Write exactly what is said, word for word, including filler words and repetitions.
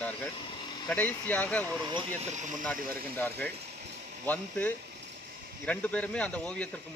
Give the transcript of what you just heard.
கடைசியாக ஒரு ஓவியத்திற்கு முன்னாடி வருகின்றார்கள். வந்து இரண்டு பேருமே அந்த ஓவியத்திற்கு.